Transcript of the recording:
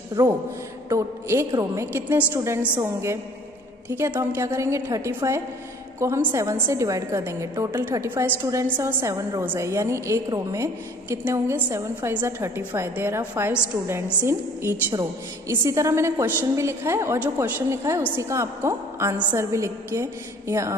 row. तो एक रो में कितने स्टूडेंट्स होंगे? ठीक है, तो हम क्या करेंगे, 35 को हम 7 से डिवाइड कर देंगे। टोटल 35 स्टूडेंट्स है और 7 रोज है, यानी एक रो में कितने होंगे, 7 5 are 35। There are 5 students in each row. इसी तरह मैंने क्वेश्चन भी लिखा है और जो क्वेश्चन लिखा है उसी का आपको आंसर भी लिख के या।